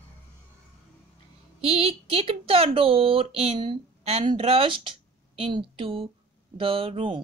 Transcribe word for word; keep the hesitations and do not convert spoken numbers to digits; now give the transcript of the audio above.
He kicked the door in and rushed into the room.